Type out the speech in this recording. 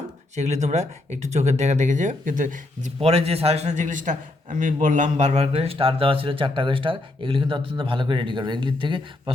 সেগুলি তোমরা একটু চোখের দেখা দেখে যেও। কিন্তু পরে যে সাজেশনের যেগুলি স্টার আমি বললাম বারবার করে স্টার দেওয়া ছিল, 4টা করে স্টার, এগুলি কিন্তু অত্যন্ত ভালো করে রেডি করবে। এগুলির থেকে।